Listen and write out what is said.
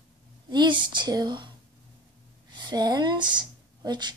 These two fins, which